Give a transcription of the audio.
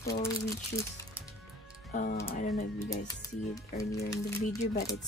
Which is I don't know if you guys see it earlier in the video, but it's